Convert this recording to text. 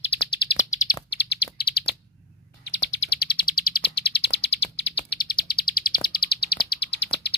(no speech)